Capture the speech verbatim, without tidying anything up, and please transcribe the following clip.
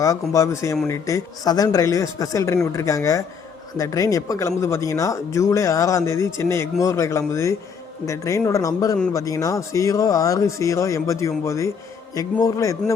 கும்பாபிஷேகம் முன்னிட்டு southern railway special train விட்டுருக்காங்க. அந்த ட்ரெயின் எப்போ கிளம்புது பார்த்தீங்கன்னா ஜூலை ஆறாம் தேதி சென்னை எக்மோரில் கிளம்புது. இந்த ட்ரெயினோட நம்பர் என்னென்னு பார்த்தீங்கன்னா ஜீரோ ஆறு ஜீரோ எண்பத்தி ஒம்பது. எக்மோரில் எத்தனை.